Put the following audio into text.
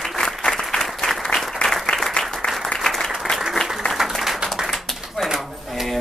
Bueno,